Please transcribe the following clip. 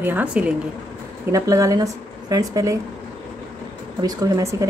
यहाँ सिलेंगे। पिनअप लगा लेना फ्रेंड्स पहले। अब इसको भी हम ऐसे करेंगे।